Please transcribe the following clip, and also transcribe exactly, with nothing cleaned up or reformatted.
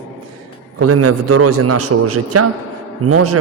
Коли ми в дорозі нашого життя можемо.